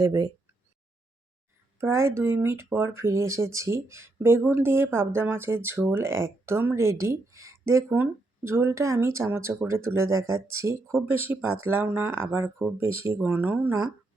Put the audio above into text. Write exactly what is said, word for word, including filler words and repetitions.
দেবে। প্রায় দুই মিনিট পর ফিরে এসেছি। বেগুন দিয়ে পাবদা মাছের ঝোল একদম রেডি। দেখুন, ঝোলটা আমি চামচে করে তুলে দেখাচ্ছি। খুব বেশি পাতলাও না, আবার খুব বেশি ঘনও না।